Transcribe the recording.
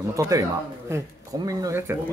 もう撮ってる今。コンビニのやつやろ。